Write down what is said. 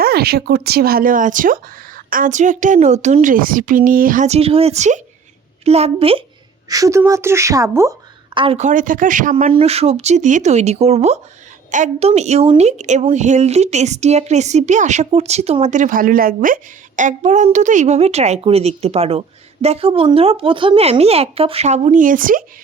আশা করছি ভালো আছো। আজও একটা নতুন রেসিপি নিয়ে হাজির হয়েছি। লাগবে শুধুমাত্র সাবু আর ঘরে থাকা সামান্য সবজি দিয়ে তৈরি করব একদম ইউনিক এবং হেলদি টেস্টি এক রেসিপি। আশা করছি তোমাদের ভালো লাগবে। একবার অন্তত এইভাবে ট্রাই করে দেখতে পারো। দেখো বন্ধুরা, প্রথমে আমি 1 কাপ সাবু নিয়েছি।